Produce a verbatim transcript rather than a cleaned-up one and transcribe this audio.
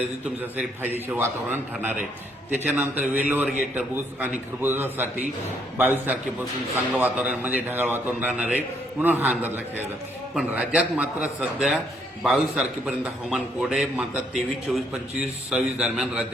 तुमच्यासाठी फायदेशीर वातावरण ठरणार आहे. त्याच्यानंतर वेलवर्गीय टरबूज आणि खरबुजासाठी बावीस तारखेपासून चांगलं वातावरण म्हणजे ढगाळ वातावरण राहणार आहे, म्हणून हा अंदाज लक्षात घ्यायचा. पण राज्यात मात्र सध्या बावीस तारखेपर्यंत हवामान कोरडे, मात्र तेवीस, चोवीस, पंचवीस, सव्वीस दरम्यान राज्यात.